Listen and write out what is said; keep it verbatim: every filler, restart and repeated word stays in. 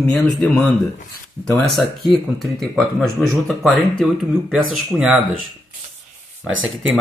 Menos demanda. Então essa aqui com trinta e quatro mais duas junta quarenta e oito mil peças cunhadas. Mas essa aqui tem